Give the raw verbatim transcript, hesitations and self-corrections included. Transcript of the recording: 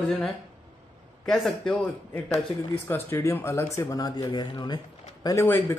Version है कह सकते हो एक टाइप से, क्योंकि इसका स्टेडियम अलग से बना दिया गया है इन्होंने। पहले वो एक।